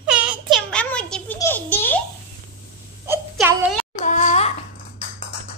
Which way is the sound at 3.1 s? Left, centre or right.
Centre.